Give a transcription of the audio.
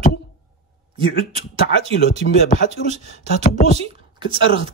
ተዓፂሎ እቲ ብሓፂሩስ እታ ቱቦሲ ክፀሪ።